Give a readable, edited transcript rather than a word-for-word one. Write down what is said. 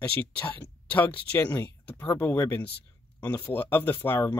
As she tugged gently at the purple ribbons on the of the flower of